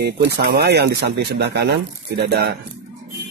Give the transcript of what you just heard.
Ini pun sama yang di samping sebelah kanan, tidak ada.